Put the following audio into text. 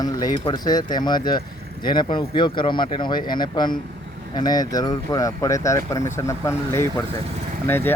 લેવી પડશે, તેમજ જેને પણ ઉપયોગ કરવા માટેનો હોય એને પણ એને જરૂર પડે ત્યારે પરમિશન પણ લેવી પડશે. અને જે